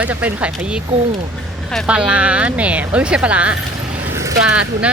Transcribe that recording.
ก็จะเป็นไข่ขยี้กุ้ง ปลาร้าแหนมเอ้ยไม่ใช่ปลาร้า ปลาทูน่า